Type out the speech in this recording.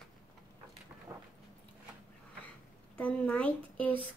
The night is